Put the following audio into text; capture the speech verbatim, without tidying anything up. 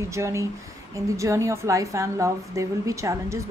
Journey, in the journey of life and love, there will be challenges.